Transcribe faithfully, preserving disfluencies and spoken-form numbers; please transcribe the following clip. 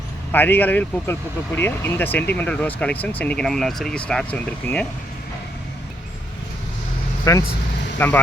அதிக அளவில் பூக்கள் பூக்கக்கூடிய இந்த sentimental rose collections இன்றைக்கி நம்ம நர்சரிக்கு ஸ்டாக்ஸ் வந்திருக்குங்க. ஃப்ரெண்ட்ஸ், நம்ம.